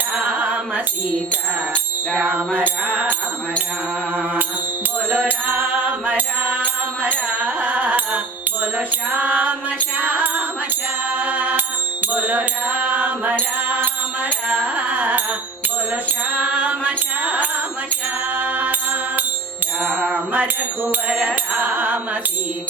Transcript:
Rama Sita Rama Rama Rama, బోలో రామ రామ రామ, బోలో శ్యామ శ్యామ శ్యామ, బోలో రామ రామ రామ, బోలో శ్యామ శ్యామ శ్యామ. రామ రఘువర రామ సీత.